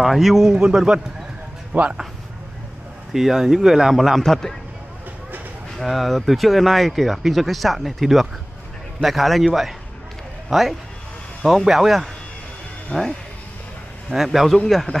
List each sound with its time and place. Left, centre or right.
0.0 s speech: centre
0.6 s speech: centre
3.1 s speech: centre
4.2 s speech: centre
5.8 s speech: centre
12.9 s speech: centre
14.1 s speech: centre